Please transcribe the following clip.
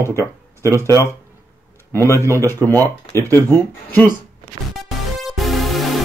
En tout cas, c'était Losters. Mon avis n'engage que moi. Et peut-être vous. Tchuss!